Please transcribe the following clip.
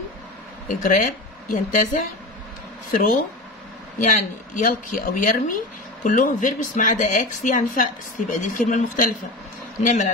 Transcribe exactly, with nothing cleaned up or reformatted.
Grab ينتزع، throw يعني يلقي أو يرمي، كلهم verbs ما عدا axe يعني فأس، يبقى دي الكلمة المختلفة. نعمل.